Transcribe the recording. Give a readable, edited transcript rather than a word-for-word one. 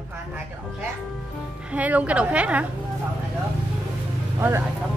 Hai cái đầu khác. Hay luôn cái đồ khác hả?